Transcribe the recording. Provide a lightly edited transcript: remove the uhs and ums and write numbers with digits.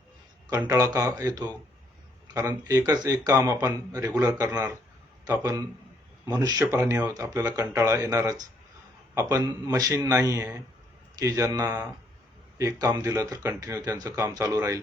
कंटाळा का येतो? कारण एकच एक काम आपण रेग्युलर करणार तर आपण मनुष्य प्राणी आहोत, आपल्याला कंटाळा येणारच. आपण मशीन नाही आहे की ज्यांना एक काम दिलं तर कंटिन्यू त्यांचं काम चालू राहील.